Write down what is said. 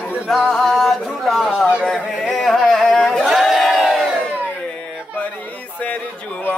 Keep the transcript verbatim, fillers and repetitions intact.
झूला झुला रहे हैं बरी सरजुआ।